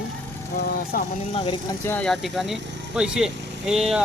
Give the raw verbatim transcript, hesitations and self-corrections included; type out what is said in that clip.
अ, सामान्य नागरिकांच्या या ठिकाणी पैसे हे.